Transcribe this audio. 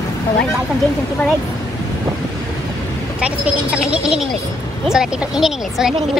For what? Buy some jeans in Super 8. Try to speak in some Indian English, so that people Indian English, so that people.